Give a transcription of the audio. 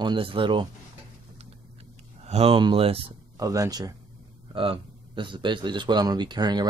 On this little homeless adventure. This is basically just what I'm going to be carrying around.